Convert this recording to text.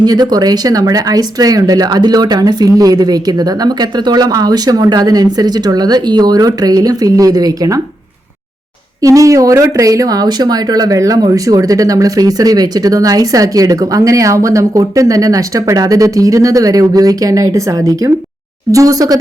ഇത് കുറേശ്ശെ നമ്മുടെ ഐസ് ട്രേ ഉണ്ടല്ലോ, അതിലോട്ടാണ് ഫില്ല് ചെയ്ത് വെക്കുന്നത്. നമുക്ക് എത്രത്തോളം ആവശ്യമുണ്ടോ അതിനനുസരിച്ചിട്ടുള്ളത് ഈ ഓരോ ട്രേയിലും ഫില്ല് ചെയ്ത് വെക്കണം. ഇനി ഈ ഓരോ ട്രേയിലും ആവശ്യമായിട്ടുള്ള വെള്ളം ഒഴിച്ചു കൊടുത്തിട്ട് നമ്മൾ ഫ്രീസറിൽ വെച്ചിട്ട് ഇതൊന്ന് ഐസാക്കി എടുക്കും. അങ്ങനെ ആകുമ്പോൾ നമുക്ക് ഒട്ടും തന്നെ നഷ്ടപ്പെടാതെ ഇത് തീരുന്നത് വരെ ഉപയോഗിക്കാനായിട്ട് സാധിക്കും. ജ്യൂസൊക്കെ.